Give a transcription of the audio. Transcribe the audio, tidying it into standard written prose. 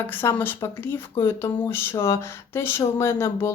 Так само шпаклівкою, тому що те, що в мене було.